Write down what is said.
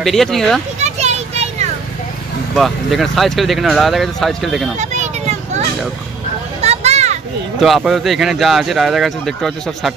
বেরিয়ে আছে নাকি দাদা? বাহ, দেখে সাইজ করে দেখে নাও, রাজা কাছে সাইজ করে দেখে নাও। তো আপাতত এখানে যা আছে রাজার কাছে দেখতে পাচ্ছ সব 60।